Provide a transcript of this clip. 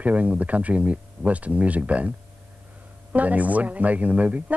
Appearing with the country and Western music band Not than you would making the movie?